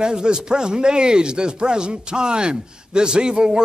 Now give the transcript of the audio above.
As this present age, this present time, this evil world.